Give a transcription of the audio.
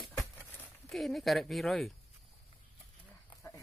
Kene garek piro iki?